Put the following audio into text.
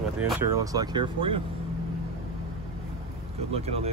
What the interior looks like here for you. Good looking on the